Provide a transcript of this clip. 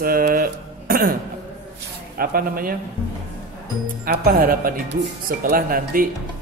Apa namanya? Apa harapan Ibu setelah nanti